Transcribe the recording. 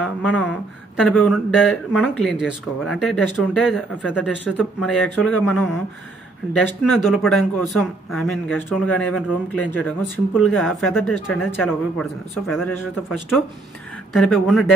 మనం తనపై ఉన్న మనం క్లీన్ చేసుకోవాలి. అంటే డస్ట్ ఉంటే ఫెదర్ డస్ట్తో మన యాక్చువల్గా మనం డస్ట్ను దులపడం కోసం, I mean guest room కానీ ఏమైనా రూమ్ క్లీన్ చేయడం కోసం సింపుల్గా ఫెదర్ డస్ట్ అనేది చాలా ఉపయోగపడుతుంది. సో ఫెదర్ డస్ట్తో ఫస్ట్ దానిపై ఉన్న